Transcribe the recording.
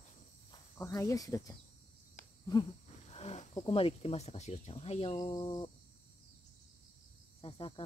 おはよう、シロちゃん。ここまで来てましたか、シロちゃん。おはよう。笹か。